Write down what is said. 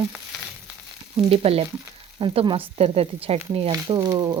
ಪುಂಡಿ ಪಲ್ಯ ಅಂತೂ ಮಸ್ತ್ ಇರ್ತೈತಿ ಚಟ್ನಿಗಂತೂ.